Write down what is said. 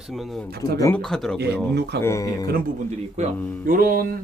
없으면은 좀 답답해요. 눅눅하더라고요. 예, 눅눅하고 예, 그런 부분들이 있고요. 요런.